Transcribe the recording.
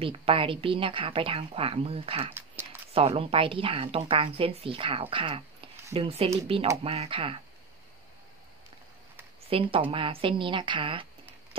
บิดปลายริบบิ้นนะคะ ไปทางขวามือค่ะ สอดลงไปที่ฐานตรงกลางเส้นสีขาวค่ะ ดึงเส้นริบบิ้นออกมาค่ะ เส้นต่อมาเส้นนี้นะคะ